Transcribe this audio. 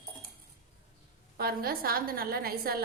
பாருங்கள், சாந்து நல்லா நைஸாக.